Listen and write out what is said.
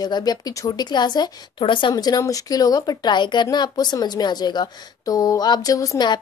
अभी आपकी छोटी क्लास है, थोड़ा समझना मुश्किल होगा, पर ट्राई करना, आपको समझ में आ जाएगा। तो आप जब उस मैप